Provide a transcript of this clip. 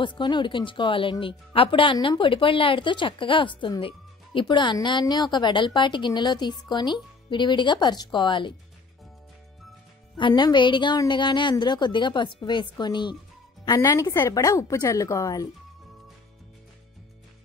పోసుకొని ఉడికించుకోవాలండి. అప్పుడు అన్నం పొడి పొడిలాడుతూ చక్కగా వస్తుంది. ఇప్పుడు అన్నాన్ని ఒక వెడల్పాటి గిన్నెలో తీసుకొని విడివిడిగా పరుచుకోవాలి. అన్నం వేడిగా ఉండగానే అందులో కొద్దిగా పసుపు వేసుకొని అన్నానికి సరిపడా ఉప్పు చల్లుకోవాలి.